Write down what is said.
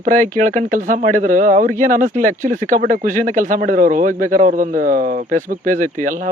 ಅಭಿಪ್ರಾಯ ಕೇಳ್ಕೊಂಡು ಕೆಲಸ ಮಾಡಿದ್ರು. ಅವ್ರಿಗೇನು ಅನಿಸ್ಲಿಲ್ಲ. ಆ್ಯಕ್ಚುಲಿ ಸಿಕ್ಕಾಪಟ್ಟೆ ಖುಷಿಯಿಂದ ಕೆಲಸ ಮಾಡಿದ್ರು ಅವ್ರು. ಹೋಗ್ಬೇಕಾದ್ರೆ ಅವ್ರದ್ದೊಂದು ಫೇಸ್ಬುಕ್ ಪೇಜ್ ಐತಿ, ಎಲ್ಲ.